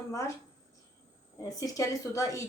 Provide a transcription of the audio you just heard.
Var. Sirkeli suda iyice.